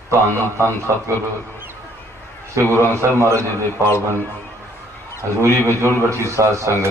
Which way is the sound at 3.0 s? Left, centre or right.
Right.